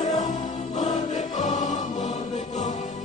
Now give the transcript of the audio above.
Merdeka, merdeka.